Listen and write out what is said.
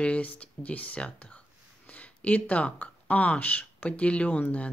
Итак, h поделенное